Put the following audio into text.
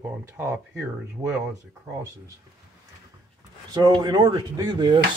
On top here as well as it crosses. So in order to do this,